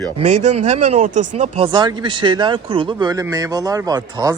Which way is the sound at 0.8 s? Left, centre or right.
Right.